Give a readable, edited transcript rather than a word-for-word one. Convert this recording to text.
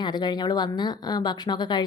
അത് കഴിഞ്ഞ് അവൾ വന്ന് ഭക്ഷണമൊക്കെ കഴിച്ച്.